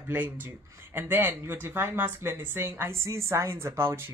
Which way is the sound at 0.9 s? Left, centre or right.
Right.